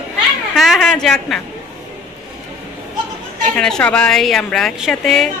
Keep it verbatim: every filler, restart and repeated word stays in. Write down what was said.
হ্যাঁ হ্যাঁ, যাক না। এখানে সবাই আমরা একসাথে।